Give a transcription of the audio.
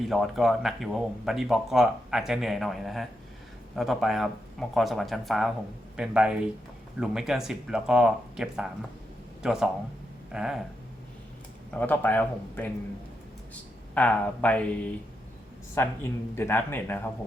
ลอสก็หนักอยู่ครับผม Buddy Box ก็อาจจะเหนื่อยหน่อยนะฮะ แล้วต่อไปครับมังกรสวรรค์ชั้นฟ้าครับผมเป็นใบหลุมไม่เกิน10แล้วก็เก็บ3จั่ว2แล้วก็ต่อไปครับผมเป็น ใบ Sun in the Darkness นะครับผม